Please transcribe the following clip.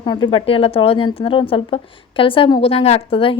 ನೋಡ್ರಿ. ಬಟ್ಟೆ ಎಲ್ಲ ತೊಳೆದೆ ಅಂತಂದ್ರೆ ಒಂದು ಸ್ವಲ್ಪ ಕೆಲಸ ಮುಗ್ದಂಗೆ ಆಗ್ತದೆ.